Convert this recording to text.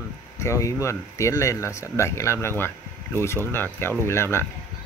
Theo ý muốn tiến lên là sẽ đẩy cái lam ra ngoài, lùi xuống là kéo lùi lam lại.